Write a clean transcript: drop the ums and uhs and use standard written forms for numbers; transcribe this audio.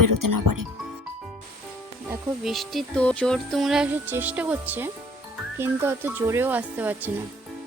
বেরোতে না পারে। দেখো বৃষ্টি তো জোর তুমুলে আসার চেষ্টা করছে, কিন্তু অত জোরেও আসতে পারছে না।